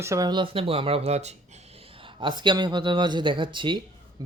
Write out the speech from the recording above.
সবাই ভালো আছেন এবং আমরা ভালো আছি। আজকে আমি আপনাদের মাঝে দেখাচ্ছি।